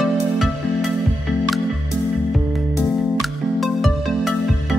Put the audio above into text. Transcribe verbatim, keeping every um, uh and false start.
(no speech)